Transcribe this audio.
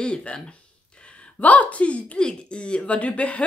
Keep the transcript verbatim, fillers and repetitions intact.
Var tydlig i vad du behöver.